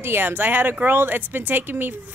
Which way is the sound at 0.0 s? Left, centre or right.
Right.